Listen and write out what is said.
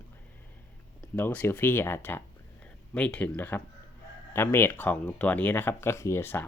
น้องซิลฟี่อาจจะ ไม่ถึงนะครับ damage ของตัวนี้นะครับก็คือ